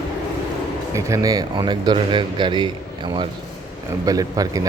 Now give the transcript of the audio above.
এখানে অনেক ধরনের গাড়ি আমার ভ্যালেট পার্কিং।